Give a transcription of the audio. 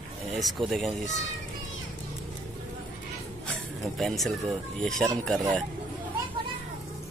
इसको देखें जी, पेंसिल को ये शर्म कर रहा है।